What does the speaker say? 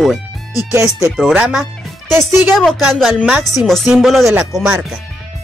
Y que este programa te siga evocando al máximo símbolo de la comarca.